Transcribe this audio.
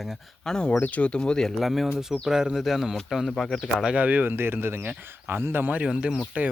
ஆனால் உடச்சி ஊற்றும் போது எல்லாமே வந்து சூப்பராக இருந்தது. அந்த முட்டை வந்து பார்க்குறதுக்கு அழகாகவே வந்து இருந்ததுங்க. அந்த மாதிரி வந்து முட்டையை.